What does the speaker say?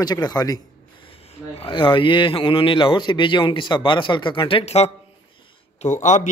चकड़े खाली। ये उन्होंने लाहौर से भेजा, उनके साथ 12 साल का कॉन्ट्रैक्ट था। तो आप।